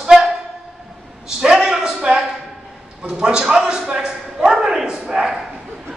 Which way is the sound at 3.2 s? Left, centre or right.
Centre.